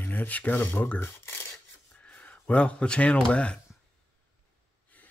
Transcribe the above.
It's got a booger. Well, let's handle that.